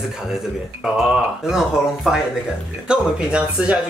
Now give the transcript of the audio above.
是卡在这边哦，有那种喉咙发炎的感觉。但我们平常吃下去。